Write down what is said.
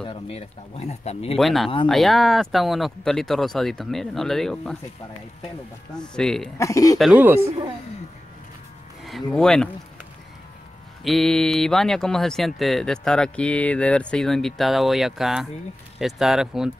Pero mira, está buena esta milpa, buena. Hermano. Allá están unos pelitos rosaditos, mire, no le digo, pa. Sí, para ahí hay pelos bastante. Sí, peludos. Bueno. Y Ivania, ¿cómo se siente de estar aquí, de haber sido invitada hoy acá? Sí. Estar junto